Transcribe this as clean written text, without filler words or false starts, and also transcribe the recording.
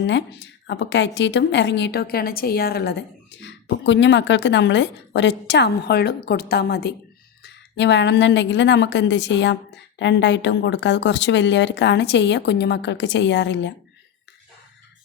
തന്നെ. അപ്പോൾ കയറ്റിയിട്ടും ഇറങ്ങിയിട്ടുമൊക്കെയാണ് ചെയ്യാറുള്ളത്. അപ്പോൾ കുഞ്ഞു മക്കൾക്ക് നമ്മൾ ഒരൊറ്റ ആം ഹോൾ കൊടുത്താൽ മതി. ഇനി വേണമെന്നുണ്ടെങ്കിൽ നമുക്ക് എന്ത് ചെയ്യാം, രണ്ടായിട്ടും കൊടുക്കാം. അത് കുറച്ച് വലിയവർക്കാണ് ചെയ്യുക, കുഞ്ഞു മക്കൾക്ക് ചെയ്യാറില്ല.